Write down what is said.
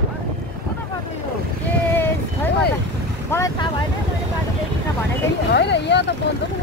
ए खै मलाई थाहा भएन, मैले बाटो देखिनँ भनेको। होइन, यहाँ त बन्द।